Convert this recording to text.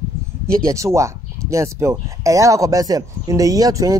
Yɛkye wo a, yɛn spell. Ɛyɛ akɔbɛ sɛ in the year 20.